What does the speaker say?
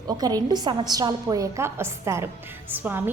ఒక 2 సంవత్సరాలు పోయాక వస్తారు. స్వామి.